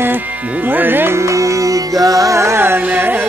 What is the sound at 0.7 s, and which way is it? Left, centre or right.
Speech, right.